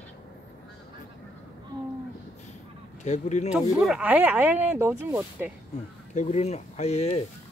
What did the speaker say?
개구리는 저 물 아예 넣어주면 어때? 응, 개구리는 아예.